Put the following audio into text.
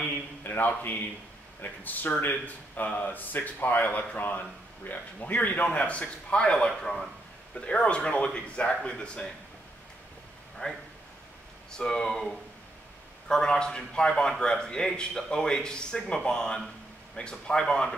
And an alkene and a concerted 6 pi electron reaction. Well, here you don't have 6 pi electron, but the arrows are going to look exactly the same. All right? So carbon-oxygen pi bond grabs the H, the OH sigma bond makes a pi bond.